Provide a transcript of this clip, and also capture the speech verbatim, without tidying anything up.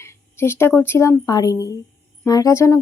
চেষ্টা করছিলাম, পারিনি। মায়ের কাছে অনেক।